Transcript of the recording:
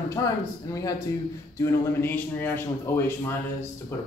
Times, and we had to do an elimination reaction with OH minus to put a